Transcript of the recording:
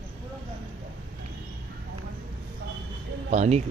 पानी।